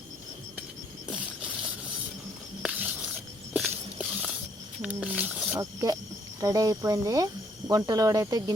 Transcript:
Okay, ready అయిపోయింది. గుంటలోడైతే.